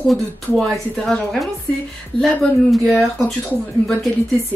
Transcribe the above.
Trop de toit, etc. Genre vraiment c'est la bonne longueur. Quand tu trouves une bonne qualité, c'est